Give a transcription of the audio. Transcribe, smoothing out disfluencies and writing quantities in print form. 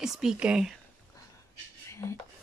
Speaker.